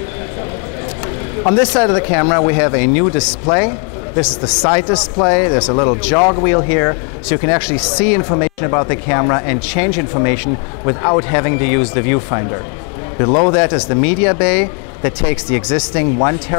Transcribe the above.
On this side of the camera, we have a new display. This is the side display. There's a little jog wheel here, so you can actually see information about the camera and change information without having to use the viewfinder. Below that is the media bay that takes the existing 1 TB.